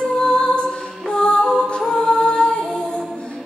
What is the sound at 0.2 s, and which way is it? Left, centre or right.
Music, left.